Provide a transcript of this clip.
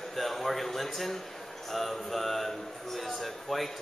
Morgan Linton, who is quite